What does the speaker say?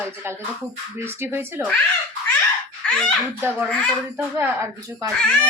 লাগছে। কালকে তো খুব বৃষ্টি হয়েছিল, তো দুধটা গরম করে দিতে হবে, আর কিছু কাজ নেই।